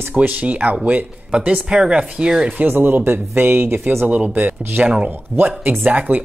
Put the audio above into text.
Squishy, outwit. But this paragraph here, it feels a little bit vague. It feels a little bit general. What exactly